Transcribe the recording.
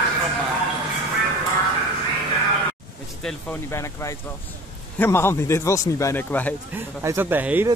Met je telefoon die bijna kwijt was. Helemaal niet, dit was niet bijna kwijt. Hij zat de hele